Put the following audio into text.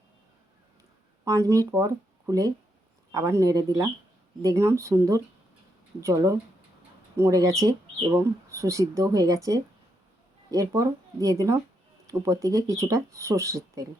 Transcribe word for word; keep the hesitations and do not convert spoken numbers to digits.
পাঁচ মিনিট পর খুলে আবার নেড়ে দিলাম। দেখলাম সুন্দর জলও মরে গেছে এবং সুসিদ্ধ হয়ে গেছে। এরপর দিয়ে দিলাম উপর থেকে কিছুটা সর্ষের তেল।